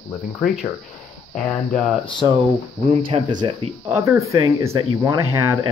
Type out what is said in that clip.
Living creature. And so room temp is it. The other thing is that you want to have